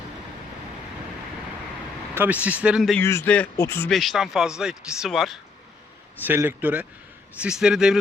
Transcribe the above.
Tabi sislerin de %35'ten fazla etkisi var selektöre. Sisleri devre